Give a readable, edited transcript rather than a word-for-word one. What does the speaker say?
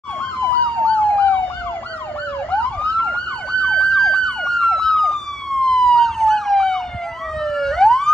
(no speech)